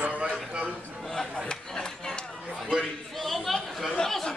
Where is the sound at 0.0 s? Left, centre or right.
Right.